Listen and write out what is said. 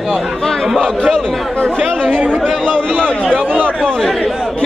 Come on, Kelly. Kelly hit him with that loaded lunch. Double up on it.